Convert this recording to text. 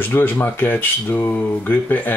As duas maquetes do Gripen.